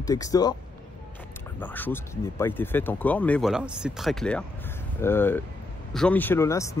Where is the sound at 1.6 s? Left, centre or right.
Centre.